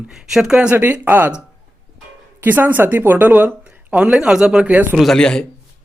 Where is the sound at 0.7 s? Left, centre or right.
Right.